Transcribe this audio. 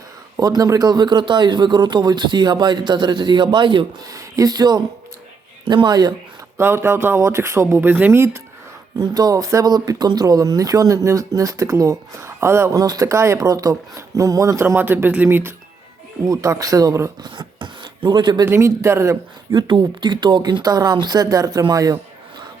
От, наприклад, використовують всі гігабайти та 30 гігабайтів, і все, немає. А от якщо був безліміт, ну, то все було під контролем, нічого не стекло. Але воно стикає просто, ну, можна тримати безліміт. У, так, все добре. Ну, коротше, безліміт держить YouTube, TikTok, Instagram, все тримає.